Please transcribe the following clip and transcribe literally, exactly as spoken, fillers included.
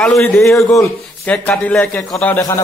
পালোহি, দেৰি হৈ গ'ল। কেক কাটিলে, কেক কটাও দেখা।